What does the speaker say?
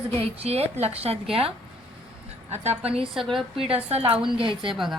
घ्यायची आहेत, लक्षात घ्या. आता आपण हे सगळं पीठ असं लावून घ्यायचंय बघा.